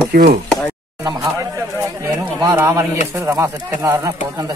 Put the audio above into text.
నమః. నేను ఉమా రామలింగేశ్వర రమా సత్యనారాయణ కోదండ.